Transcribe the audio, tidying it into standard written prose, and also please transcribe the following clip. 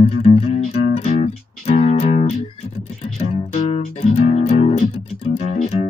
(no speech)